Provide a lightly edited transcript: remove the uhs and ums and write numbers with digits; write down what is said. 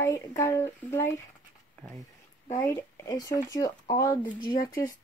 Guide. It shows you all the GXs.